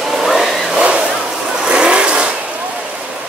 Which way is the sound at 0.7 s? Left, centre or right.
Right.